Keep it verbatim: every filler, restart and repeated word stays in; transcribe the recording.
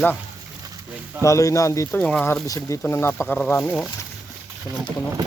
La. Lalo na andito, yung haharvestin dito na napakararami, oh. Punong-puno.